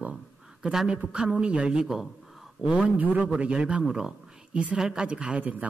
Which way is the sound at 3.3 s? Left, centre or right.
Right.